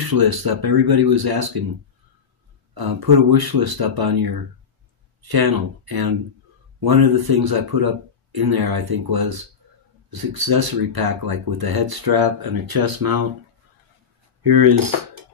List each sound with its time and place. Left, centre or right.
0.1 s speech: right
2.7 s speech: right
14.4 s speech: right